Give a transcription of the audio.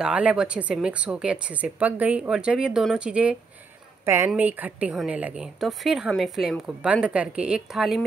दाल है वो अच्छे से मिक्स होके अच्छे से पक गई। और जब ये दोनों चीज़ें पैन में इकट्ठी होने लगे तो फिर हमें फ्लेम को बंद करके एक थाली में।